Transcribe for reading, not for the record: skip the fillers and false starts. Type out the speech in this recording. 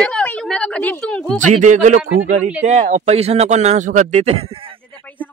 मैं तो खरीदता हूँ, जी देख लो, खूब खरीदते हैं और पैसा न को ना सो कर देते।